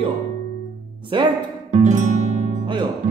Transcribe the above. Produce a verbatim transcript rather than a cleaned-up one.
Ó. Certo? Aí, ó.